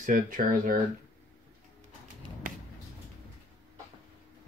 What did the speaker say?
Said Charizard.